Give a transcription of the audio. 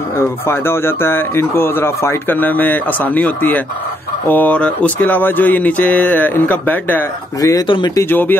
फ़ायदा हो जाता है, इनको ज़रा फाइट करने में आसानी होती है। और उसके अलावा जो ये नीचे इनका बेड है, रेत और मिट्टी जो भी।